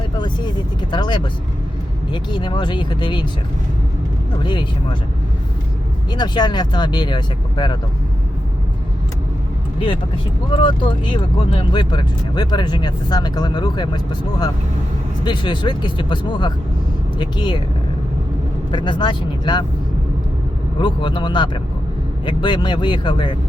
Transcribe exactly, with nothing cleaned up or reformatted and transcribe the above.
Полосі їздить тільки тролейбус, який не може їхати в інших. Ну, в лівій ще може. І навчальні автомобілі, ось як попереду. Лівий показчик повороту і виконуємо випередження. Випередження — це саме коли ми рухаємось по смугах з більшою швидкістю, по смугах, які е, предназначені для руху в одному напрямку. Якби ми виїхали.